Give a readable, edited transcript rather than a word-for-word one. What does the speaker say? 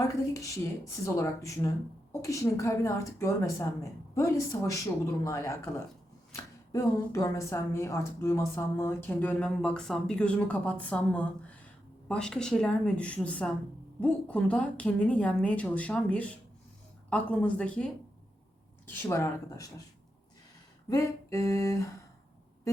Arkadaki kişiyi siz olarak düşünün. O kişinin kalbini artık görmesem mi? Böyle savaşıyor bu durumla alakalı. Ve onu görmesem mi, artık duymasam mı, kendi önüme mi baksam, bir gözümü kapatsam mı, başka şeyler mi düşünsem? Bu konuda kendini yenmeye çalışan bir aklımızdaki kişi var arkadaşlar. Ve